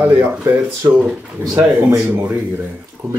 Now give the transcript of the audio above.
Ha perso senso. Come il morire. Come